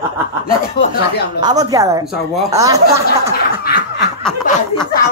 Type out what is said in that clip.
Lah ora di upload. Upload gak le? Insyaallah. Pasti.